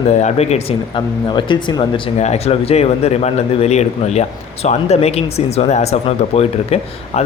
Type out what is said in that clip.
அந்த advocate scene, வக்கீல் scene வந்துருச்சுங்க. ஆக்சுவலாக விஜய் வந்து ரிமாண்ட்லேருந்து வெளியே எடுக்கணும் இல்லையா? ஸோ அந்த மேக்கிங் சீன்ஸ் வந்து as of now இப்போ போயிட்டுருக்கு.